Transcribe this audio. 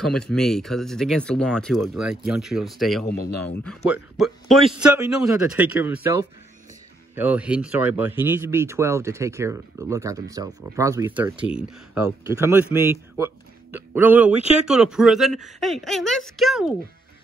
Come with me, because it's against the law to let young children stay home alone. What? But he's 7, he knows how to take care of himself. Oh, he's sorry, but he needs to be 12 to take care of, look after himself, or possibly 13. Oh, you come with me. What? No, we can't go to prison. Hey, let's go.